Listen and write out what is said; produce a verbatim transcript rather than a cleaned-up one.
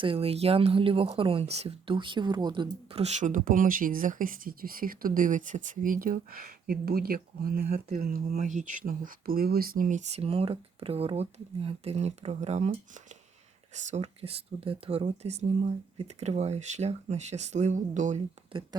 Сили, янголів-охоронців, духів роду, прошу, допоможіть, захистіть усіх, хто дивиться це відео, від будь-якого негативного магічного впливу. Зніміть всі мороки, привороти, негативні програми, сорки, студи, отвороти знімаю. Відкриваю шлях на щасливу долю. Буде так.